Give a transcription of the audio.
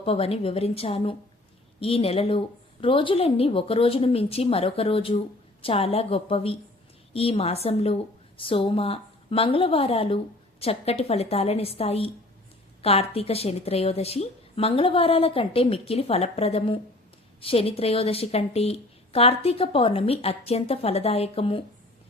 గొప్పవని వివరించాను. ఈ నెలలో రోజులన్నీ ఒక రోజును మించి మరొక రోజు చాలా గొప్పవి. ఈ మాసంలో సోమ, మంగళవారాలు చక్కటి ఫలితాలనిస్తాయి. కార్తీక శని త్రయోదశి మంగళవారాల కంటే మిక్కిలి ఫలప్రదము. శని త్రయోదశి కంటే కార్తీక పౌర్ణమి అత్యంత ఫలదాయకము.